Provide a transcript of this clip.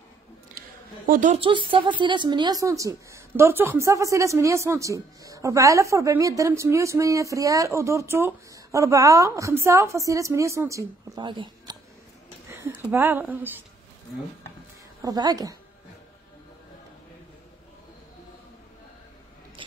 ودورتو 6.8 سنتيم، دورتو 5.8 سنتيم، 4400 درهم، 88 الف ريال. ودورتو 4 5.8 سنتيم، 4 كاع، 4 4 كاع.